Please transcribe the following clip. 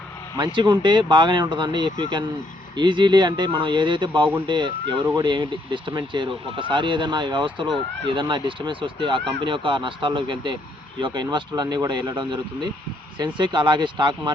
మంచిగా ఉంటే బాగానే ఉంటుందండి. If you can easily, అంటే మనం ఏదైతే బాగుంటే ఎవరు కూడా ఏమి డిస్టర్బెన్స్ చేయరు. ఒకసారి ఏదైనా వ్యవస్థలో ఏదైనా డిస్టర్బెన్స్ వస్తే ఆ కంపెనీ యొక్క నష్టాల్లోకి వెళ్తే ఈ యొక్క ఇన్వెస్టర్లు అన్నీ కూడా వెళ్ళడం జరుగుతుంది. సెన్సెక్స్ అలాగే స్టాక్ మార్కెట్.